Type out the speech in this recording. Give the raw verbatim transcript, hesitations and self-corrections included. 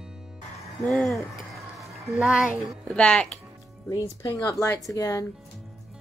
Look. Light. We're back. Lee's putting up lights again.